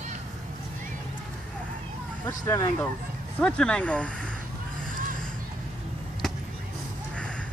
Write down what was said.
Switch them angles. Switch them angles.